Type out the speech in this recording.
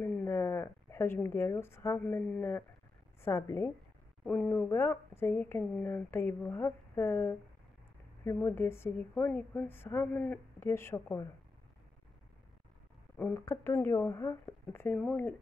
من الحجم ديالو صغار من sablé. وال nougat حتى هي كنطيبوها في ال moule ديال السيليكون يكون صغار من ديال الشوكولا، ونقدروا نديروها في ال moule.